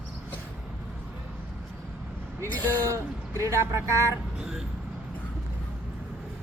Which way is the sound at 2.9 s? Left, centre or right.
Right.